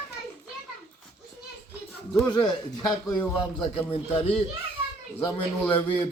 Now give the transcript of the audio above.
Дуже дякую вам за коментарі, за минуле відео.